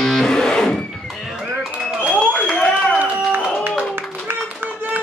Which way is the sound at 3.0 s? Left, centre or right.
Right.